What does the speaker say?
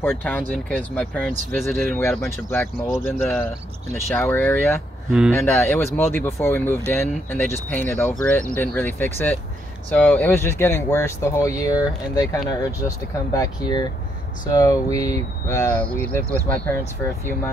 Port Townsend because my parents visited and we had a bunch of black mold in the shower area. And it was moldy before we moved in, and they just painted over it and didn't really fix it. So it was just getting worse the whole year, and they kind of urged us to come back here. So we lived with my parents for a few months.